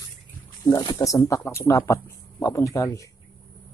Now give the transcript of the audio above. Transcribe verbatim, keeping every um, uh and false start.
Nggak kita sentak langsung dapat babon sekali.